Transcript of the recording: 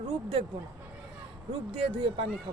রূপ দেখবো না, রূপ দিয়ে ধুয়ে পানি খাবো।